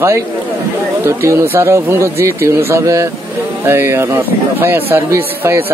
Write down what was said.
Phi. তো টিউনু স্যারও phone গইজ্জি, টিউনু সাবে এই ফায়ার সার্ভিস।